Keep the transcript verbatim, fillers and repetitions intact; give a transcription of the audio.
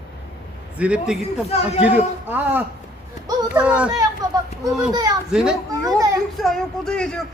Zeynep de gitti. Bak geliyor. Aa. Baba tamam da yapma bak. Baba da yapma. Zeynep. Yok Yüksel yok, o da yok.